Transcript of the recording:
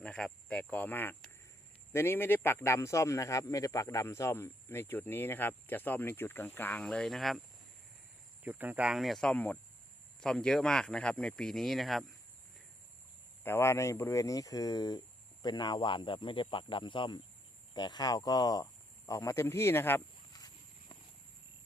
นะครับ แต่กอมาก เดี๋ยวนี้ไม่ได้ปักดำซ่อมนะครับ ไม่ได้ปักดำซ่อมในจุดนี้นะครับ จะซ่อมในจุดกลางๆเลยนะครับ จุดกลางๆเนี่ยซ่อมหมด ซ่อมเยอะมากนะครับ ในปีนี้นะครับ แต่ว่าในบริเวณนี้คือเป็นนาหว่านแบบไม่ได้ปักดำซ่อม แต่ข้าวก็ออกมาเต็มที่นะครับ